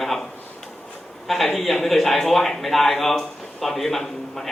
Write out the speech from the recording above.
นะครับ ถ้าใครที่ยังไม่เคยใช้เพราะว่า add ไม่ได้ก็ตอนนี้มัน